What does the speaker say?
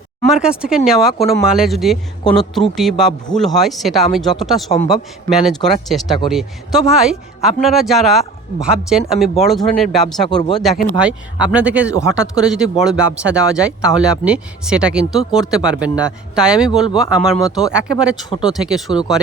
আমার কাছ থেকে নেওয়া কোনো মালে যদি কোনো ত্রুটি বা ভুল হয়, সেটা আমি যতটা সম্ভব ম্যানেজ করার চেষ্টা করি। তো ভাই, আপনারা যারা ভাবছেন আমি বড় ধরনের ব্যবসা করব, দেখেন ভাই, আপনাদেরকে হঠাৎ করে যদি বড় ব্যবসা দেওয়া যায় তাহলে আপনি সেটা কিন্তু করতে পারবেন না। তাই আমি বলবো আমার মতো একেবারে ছোট থেকে শুরু করে।